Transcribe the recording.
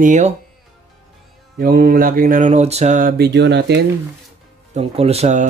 Neo, yung laging nanonood sa video natin tungkol sa